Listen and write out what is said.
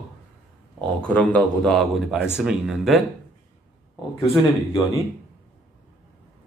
그런가 보다 하고 이제 말씀을 읽는데 교수님 의견이.